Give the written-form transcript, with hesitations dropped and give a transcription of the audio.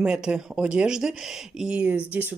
Одежды. И здесь.